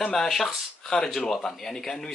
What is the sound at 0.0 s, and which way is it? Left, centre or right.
Speech, centre.